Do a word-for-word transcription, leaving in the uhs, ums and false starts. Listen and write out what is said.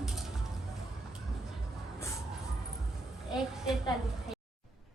એક તેતાલીસ.